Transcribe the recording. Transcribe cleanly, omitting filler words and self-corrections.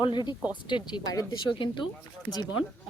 Already কষ্টের জীবন, বাইরের দেশেও কিন্তু জীবন।